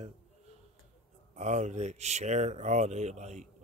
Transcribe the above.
All of that, share, all that, like.